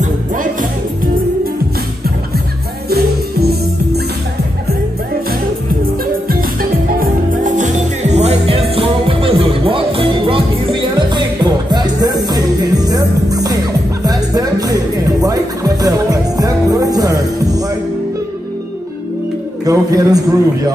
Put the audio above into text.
One. Kick right and swirl with the hood. Walk, rock easy at an ankle. Back step, kick in, step, in. Back step, kick in. Right, left, right, step, quarter turn. Right. Go get us groove, y'all.